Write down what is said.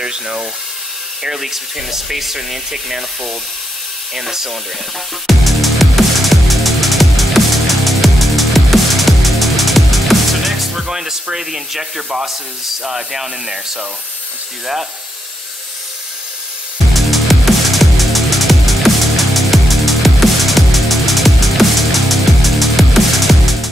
There's no air leaks between the spacer and the intake manifold and the cylinder head. So next we're going to spray the injector bosses down in there. So let's do that.